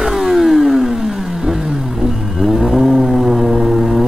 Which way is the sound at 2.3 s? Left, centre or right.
Centre.